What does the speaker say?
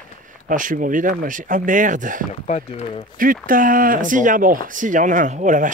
Ah, je suis bon vilain, moi j'ai... Ah merde. Il n'y a pas de... Putain. Si, il y a un banc. Si, il y en a un. Oh la vache.